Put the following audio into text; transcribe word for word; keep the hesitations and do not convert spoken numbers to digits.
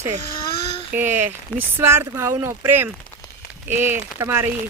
છે કે નિસ્વાર્થ ભાવનો પ્રેમ એ તમારી.